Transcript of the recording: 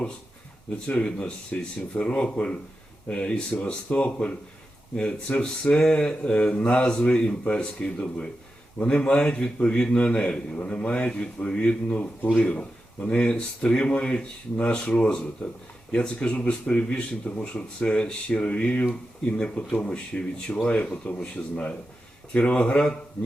До цього відноситься і Сімферополь, і Севастополь. Це все назви імперської доби. Вони мають відповідну енергію, вони мають відповідну вплив, вони стримують наш розвиток. Я це кажу без перебільшень, тому що в це щиро вірю і не по тому, що відчуваю, а по тому, що знаю. Кіровоград.